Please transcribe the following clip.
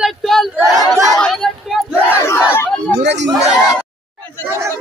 Nuradin.